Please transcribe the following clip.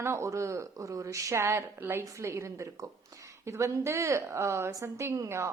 ஒரு ஒரு ஒரு ஷேர் லைஃப்ல இருந்திருக்கும். இது வந்து சம்திங்.